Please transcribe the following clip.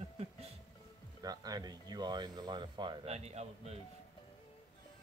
Now, Andy, you are in the line of fire there. Andy, I would move.